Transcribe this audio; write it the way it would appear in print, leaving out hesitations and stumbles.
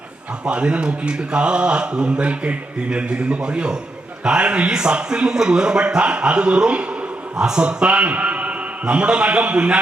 അപ്പൊ അതിനെ നോക്കിയിട്ട് കാ കൂന്തൽ കെട്ടിനെന്തിനെന്ന് പറയോ? കാരണം ഈ സത്തിൽ നിന്ന് വേർപെട്ടാൽ അത് വെറും അസത്താണ്. നമ്മുടെ നഖം.